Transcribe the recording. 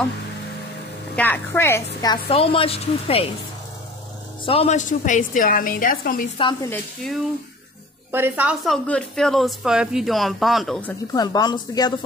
I got Crest. I got so much toothpaste. So much toothpaste still. I mean, that's going to be something that you, but it's also good fillers for if you're doing bundles. If you're putting bundles together for